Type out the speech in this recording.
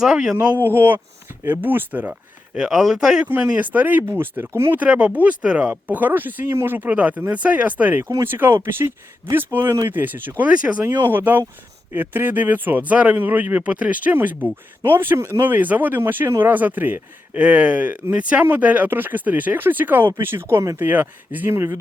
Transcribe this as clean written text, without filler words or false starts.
Я нового бустера. Але так як в мене є старий бустер, кому треба бустера, по хорошій ціні можу продати. Не цей, а старий. Кому цікаво, пишіть, 2,5 тисячі. Колись я за нього дав 3900. Зараз він вроді би по 3 з чимось був. Ну, в общем, новий, заводив машину раза три. Не ця модель, а трошки старіша. Якщо цікаво, пишіть в коменти, я знімлю.